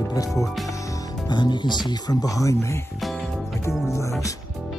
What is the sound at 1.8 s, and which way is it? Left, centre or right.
Speech, left.